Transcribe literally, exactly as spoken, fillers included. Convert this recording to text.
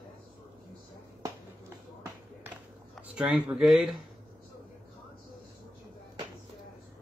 Strength Brigade.